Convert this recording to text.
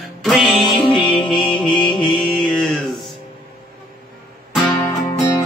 Please.